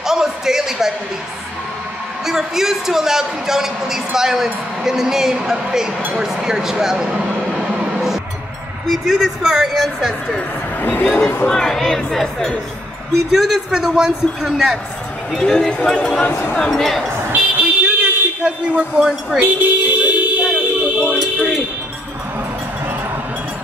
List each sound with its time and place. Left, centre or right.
0.0 s a sound: centre
2.2 s speech: centre
6.1 s a sound: centre
8.8 s speech: centre
10.8 s speech: left
11.4 s speech: centre
13.3 s speech: centre
15.3 s speech: centre
17.3 s vehicle: right
18.4 s a man's voice: right
18.9 s speech: centre
19.4 s music: right
20.4 s a sound: centre